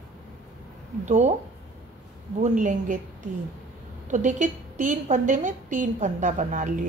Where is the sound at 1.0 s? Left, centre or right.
Right.